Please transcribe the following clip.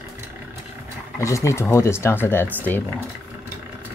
I just need to hold this down so that it's stable.